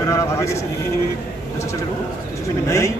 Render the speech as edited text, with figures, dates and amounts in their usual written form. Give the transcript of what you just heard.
अगर आप आगे से देखेंगे डस्टर को, उसमें नई।